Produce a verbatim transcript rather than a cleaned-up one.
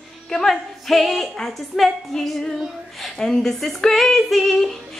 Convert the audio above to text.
Come on. Hey, I just met you, and this is crazy.